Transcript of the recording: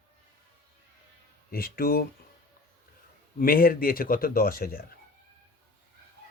Is to Meher দিয়েছে কত? 10,000।